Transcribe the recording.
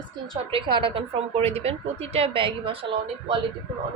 Screenshot রেখে order confirm করে দিবেন। প্রতিটা ব্যাগই মাশাআল্লাহ অনেক কোয়ালিটিফুল, অনেক।